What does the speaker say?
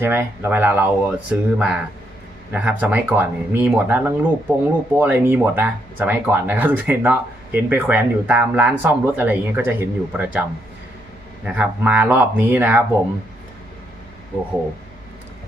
ช่ไหมแล้วเวลาเราซื้อมานะครับ สมัยก่อนนี่มีหมดนะทั้งรูปปงรูปโป๊อะไรมีหมดนะ สมัยก่อนนะครับทุกท่านเนาะเห็นไปแขวนอยู่ตามร้านซ่อมรถอะไรอย่างเงี้ยก็จะเห็นอยู่ประจำนะครับ มารอบนี้นะครับผม โอ้โห